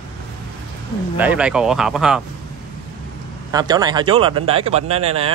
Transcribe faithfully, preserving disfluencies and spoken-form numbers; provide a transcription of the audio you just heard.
Để đây coi bộ hợp không? Không, chỗ này hồi trước là định để cái bình đây này nè.